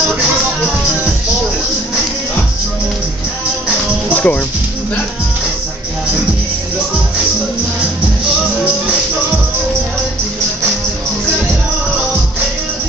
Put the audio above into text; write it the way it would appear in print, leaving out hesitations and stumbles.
Let's go, Arm.